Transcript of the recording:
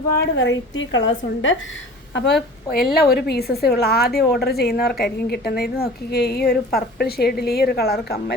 ഒരുപാട് variety colours ഉണ്ട്. അപ്പോൾ എല്ലാം ഒരു പീസസേ ഉള്ളൂ. ആദ്യം ഓർഡർ ചെയ്യുന്നവർക്കായിരിക്കും കിട്ടുന്നത്. ഇത് നോക്കിക്കേ, ഈ ഒരു പർപ്പിൾ ഷെയ്ഡിൽ ഈ ഒരു കളർ കമ്മൽ.